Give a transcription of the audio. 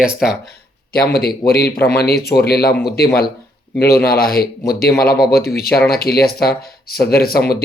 असता त्यामध्ये वरीलप्रमाणे चोरलेला मुद्देमाल मिळून आला आहे. मुद्देमालाबाबत विचारणा केली असता सदरचा मुद्दे.